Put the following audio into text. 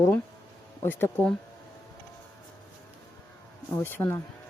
Ось таку. Ось вона.